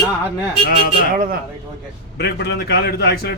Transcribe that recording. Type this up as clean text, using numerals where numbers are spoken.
அதான். அவ்வளோதான். Break pedal அந்த காலை எடுத்து ஆக்சிலேட்டர்.